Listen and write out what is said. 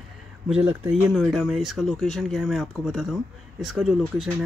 मुझे लगता है ये नोएडा में। इसका लोकेशन क्या है मैं आपको बताता हूँ। इसका जो लोकेशन है।